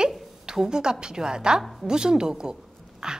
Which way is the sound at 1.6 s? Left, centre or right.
Centre.